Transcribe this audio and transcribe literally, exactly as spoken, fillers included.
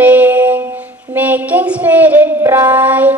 Making spirit bright.